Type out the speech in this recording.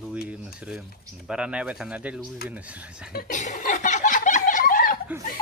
लुगैगोन नोंसोरो, बारा नायबाय थाना दे लुगैगोन नोंसोरो।